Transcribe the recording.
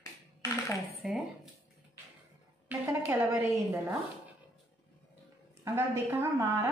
ඊට පස්සේ මෙතන කෙළවරේ ඉඳලා අඟල් දෙකහමාරක්.